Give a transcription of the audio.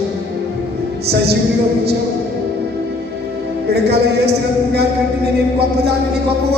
సజీవుడిగా ఉంచావు. ఇడకాల యేసురత్నం గారి కంటే నేనేం గొప్పదాన్ని, గొప్ప.